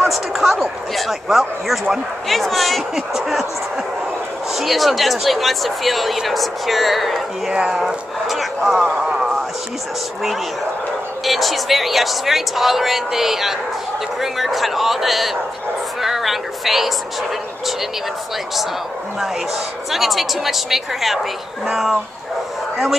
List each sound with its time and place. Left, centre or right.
0.1 s speech: centre
4.6 s speech: centre
7.5 s speech: centre
7.8 s speech: centre
11.2 s speech: centre
19.9 s speech: centre